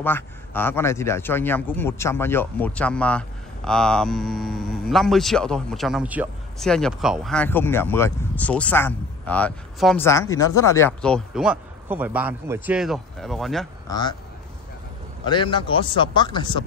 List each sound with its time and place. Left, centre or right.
0.0 s a man's voice: centre
13.8 s speech: centre
15.2 s speech: centre